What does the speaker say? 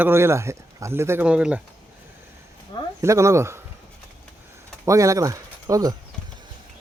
ಹೋಗಿಲ್ಲ, ಅಲ್ಲಿದ್ದ ಕಣ ಹೋಗಿಲ್ಲ. ಇಲ್ಲ ಕಣ, ಹೋಗು, ಹೋಗಿ. ಇಲ್ಲ ಕಣ, ಹೋಗು.